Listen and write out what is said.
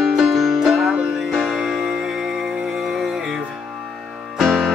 I believe.